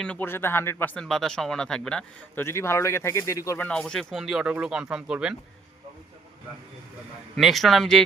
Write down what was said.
নুপুরের সাথে 100% বাঁধার সম্ভাবনা থাকবে না। তো যদি ভালো লেগে থাকে দেরি করবেন না, অবশ্যই ফোন দিয়ে অর্ডারগুলো কনফার্ম করবেন। নেক্সট ওয়ান আমি যে